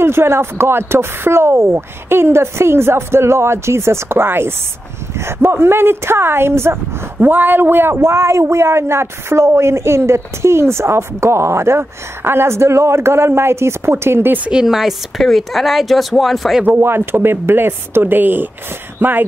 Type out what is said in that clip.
Children of God to flow in the things of the Lord Jesus Christ. But many times, why we are not flowing in the things of God, and as the Lord God Almighty is putting this in my spirit, and I just want for everyone to be blessed today. My